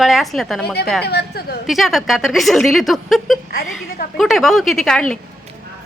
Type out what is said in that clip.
कळ्या असल्या तर ना मग त्या तिच्या हातात कातर कशाला दिली तू? अरे तिथे. कुठे भाऊ, किती काढले?